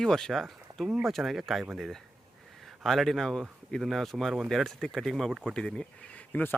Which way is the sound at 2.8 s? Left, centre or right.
Centre.